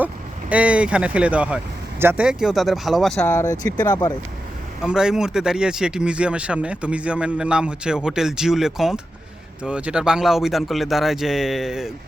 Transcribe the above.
এইখানে ফেলে দেওয়া হয়, যাতে কেউ তাদের ভালোবাসা আর ছিঁড়তে না পারে। আমরা এই মুহূর্তে দাঁড়িয়ে আছি একটি মিউজিয়ামের সামনে। তো মিউজিয়ামের নাম হচ্ছে হোটেল জিউ লে কন্থ। তো যেটার বাংলা অভিধান করলে দাঁড়ায় যে